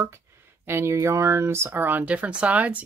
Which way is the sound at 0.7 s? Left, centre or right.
Right.